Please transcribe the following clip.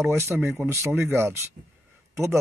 Faróis também quando estão ligados. Toda